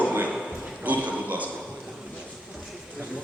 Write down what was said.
Дудка, будь ласка.